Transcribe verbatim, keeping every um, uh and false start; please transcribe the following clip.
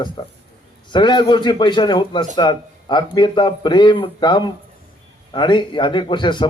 असतात. सगळ्या गोष्टी पैशाने होत नसतात. आत्मीयता, प्रेम, काम आणि अनेक वर्ष.